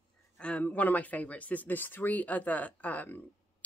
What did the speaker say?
One of my favourites. There's three other